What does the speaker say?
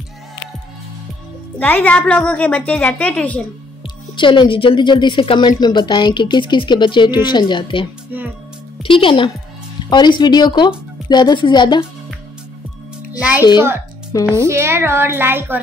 Guys आप लोगों के बच्चे जाते हैं ट्यूशन? चलें जी, जल्दी जल्दी से कमेंट में बताएं कि किस किस के बच्चे ट्यूशन जाते हैं, ठीक है ना। और इस वीडियो को ज़्यादा से ज़्यादा लाइक और शेयर और लाइक और।